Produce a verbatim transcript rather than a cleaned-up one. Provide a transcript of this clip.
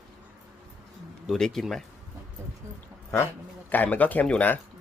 ดูดิกินไหม มันจืดชืด ฮะ ไก่มันก็เค็มอยู่นะ